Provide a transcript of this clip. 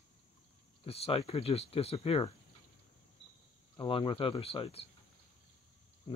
This site could just disappear along with other sites.